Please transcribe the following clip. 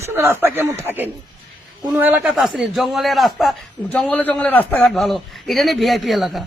রাস্তা কেমন থাকেনি কোনো এলাকাতে আসেনি, জঙ্গলের রাস্তা, জঙ্গলে জঙ্গলে রাস্তাঘাট ভালো, এটা নিয়ে ভিআইপি এলাকা।